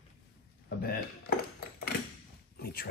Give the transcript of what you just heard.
A bit. Let me try.